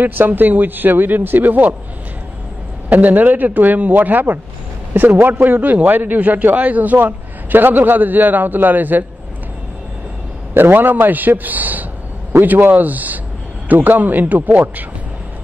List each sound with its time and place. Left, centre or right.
0.0 s a man's voice: right
2.9 s a man's voice: right
7.0 s a man's voice: right
10.5 s a man's voice: right